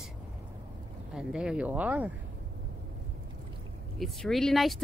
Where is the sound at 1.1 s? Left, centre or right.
Centre.